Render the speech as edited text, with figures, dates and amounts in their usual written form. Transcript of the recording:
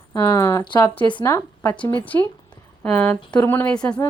Chop చేసిన పచ్చిమిర్చి తురుమును వేసేసాను.